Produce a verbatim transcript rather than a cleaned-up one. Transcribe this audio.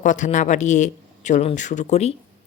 কথা না বাড়িয়ে চলুন শুরু করি।